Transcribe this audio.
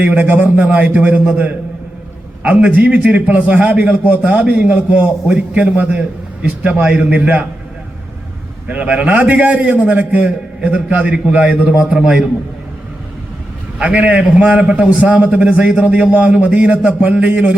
ഗവർണറായിട്ട് വരുന്നത് അന്ന് ജീവിച്ചിരിപ്പുള്ള സ്വഹാബികൾക്കോ താബിഈങ്ങൾക്കോ ഒരിക്കലും അത് ഇഷ്ടമായിരുന്നില്ല. ഭരണാധികാരി എന്ന നിലക്ക് എതിർക്കാതിരിക്കുക എന്നത് മാത്രമായിരുന്നു. അങ്ങനെ ബഹുമാനപ്പെട്ട ഉസാമത്ത് ബിൻ സയ്യിദ് റളിയല്ലാഹു അൻഹു മദീനത്തെ പള്ളിയിൽ ഒരു